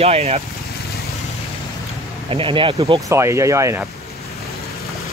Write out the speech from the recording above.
ย่อยนะครับ อันนี้คือพวกซอยย่อยๆนะครับ